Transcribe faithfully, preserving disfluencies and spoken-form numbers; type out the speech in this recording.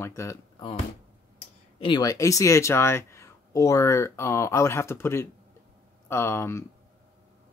Like that. Um, anyway, A C H I, or uh, I would have to put it um,